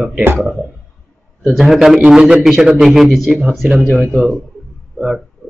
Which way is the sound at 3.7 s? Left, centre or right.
Centre.